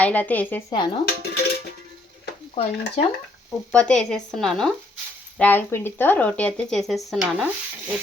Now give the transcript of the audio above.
Oil అయితే వేసేసాను. కొంచెం ఉప్పు అయితే వేసేస్తున్నాను. రాగి పిండితో రోటీ అయితే చేసేస్తున్నాను.